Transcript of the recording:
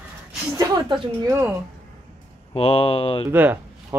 진짜 많다, 종류. 와, 루다야.